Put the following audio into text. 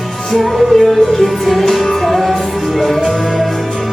ฉันยังคิดถึงเธอเสมอ